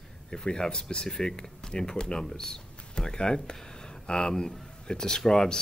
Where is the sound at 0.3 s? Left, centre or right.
Centre.